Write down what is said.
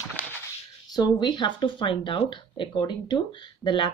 So we have to find out according to the